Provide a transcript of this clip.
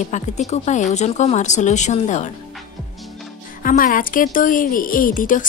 প্রাকৃতিক উপায়ে ওজন কমার সলিউশন দেওয়ার। আমার আজকের তৈরি এই ডিটক্স।